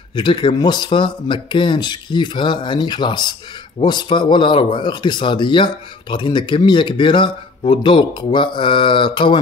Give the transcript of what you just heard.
جبت لكم وصفة ما كانش كيفها يعني خلاص، وصفة ولا أروع، اقتصادية، تعطينا كمية كبيرة والذوق وقوام.